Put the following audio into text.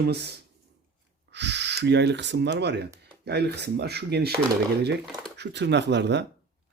Şu yaylı kısımlar var ya. Yaylı kısımlar şu geniş yerlere gelecek. Şu tırnaklarda.